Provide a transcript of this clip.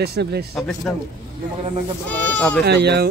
Bless na bless. Ah, bless daw. Ah, bless daw. Ayaw.